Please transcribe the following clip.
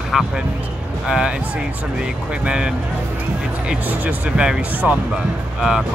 Happened and seeing some of the equipment, and it's just a very somber.